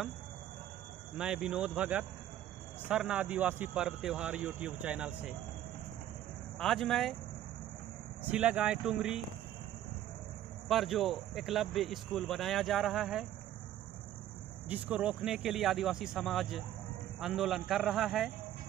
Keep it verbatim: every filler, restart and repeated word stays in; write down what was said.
मैं विनोद भगत, सरना आदिवासी पर्व त्यौहार यूट्यूब चैनल से। आज मैं सिलागाय टुंगरी पर जो एकलव्य स्कूल बनाया जा रहा है, जिसको रोकने के लिए आदिवासी समाज आंदोलन कर रहा है।